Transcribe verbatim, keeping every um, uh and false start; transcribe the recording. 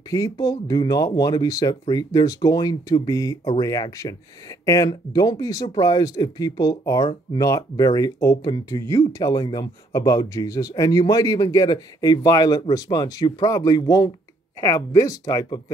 People do not want to be set free. There's going to be a reaction. And don't be surprised if people are not very open to you telling them about Jesus. And you might even get a, a violent response. You probably won't have this type of thing.